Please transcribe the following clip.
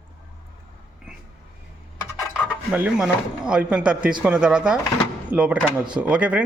మళ్ళీ మనం అయిపోయిన తర్వాత తీసుకున్న తర్వాత లోపలికి అనవచ్చు. Okay friends.